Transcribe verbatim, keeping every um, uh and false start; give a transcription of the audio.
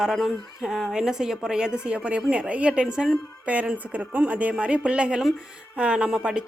வரணும், என்ன செய்ய போகிறோம், எது செய்ய போகிறோம் அப்படின்னு நிறைய டென்ஷன் பேரண்ட்ஸுக்கு இருக்கும். அதே மாதிரி பிள்ளைகளும் நம்ம படித்து.